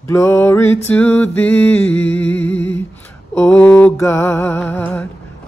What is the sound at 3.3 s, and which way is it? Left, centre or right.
Mantra, centre.